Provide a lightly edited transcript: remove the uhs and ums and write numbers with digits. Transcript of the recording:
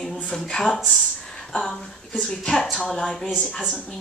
From cuts. Because we've kept our libraries, it hasn't mean